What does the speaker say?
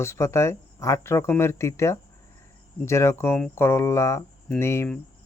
পাতায় 8 রকমের তিতা, যেরকম করল্লা, নিম।